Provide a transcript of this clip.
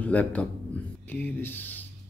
Laptop. Okay, this.